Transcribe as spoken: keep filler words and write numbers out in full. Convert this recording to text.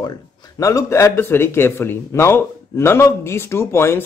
Now look at this very carefully. Now none of these two points